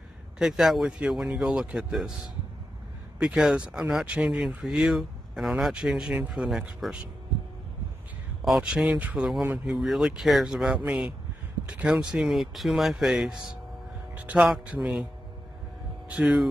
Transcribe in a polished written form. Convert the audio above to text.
Take that with you when you go look at this. Because I'm not changing for you, and I'm not changing for the next person. I'll change for the woman who really cares about me, to come see me to my face, to talk to me, to